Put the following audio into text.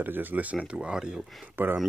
Of just listening through audio. But